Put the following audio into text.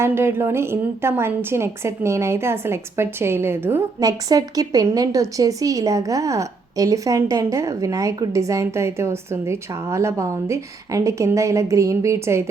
100లోనే ఇంత మంచి neck set నేనైతే అసలు ఎక్స్పెక్ట్ చేయలేదు. నెక్ సెట్కి పెండెంట్ వచ్చేసి ఇలాగా ఎలిఫెంట్ అండ్ వినాయకుడి డిజైన్తో అయితే వస్తుంది. చాలా బాగుంది. అండ్ కింద ఇలా గ్రీన్ బీడ్స్ అయితే.